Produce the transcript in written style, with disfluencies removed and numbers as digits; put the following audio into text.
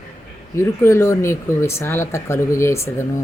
ఇరుకులలో నీకు విశాలత కలుగజేసెదను.